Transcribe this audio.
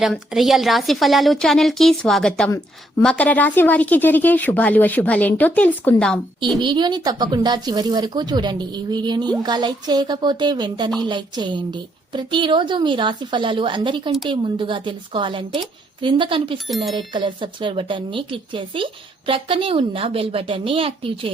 Real రాశి ఫలాలు channel కి స్వాగతం. మకర రాశి వారికి జరిగే శుభాలు అశుభాలేంటో తెలుసుకుందాం. ఈ వీడియోని తప్పకుండా చివరి వరకు చూడండి. ఈ వీడియోని ఇంకా లైక్ చేయకపోతే వెంటనే లైక్ చేయండి. ప్రతిరోజు మీ రాశి ఫలాలు అందరికంటే ముందుగా తెలుసుకోవాలంటే క్రింద కనిపిస్తున్న red colour subscribe button ని క్లిక్ చేసి ప్రక్కనే ఉన్న బెల్ బటన్ ని యాక్టివ్ చేయండి.